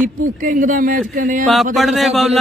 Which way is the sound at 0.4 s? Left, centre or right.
Right.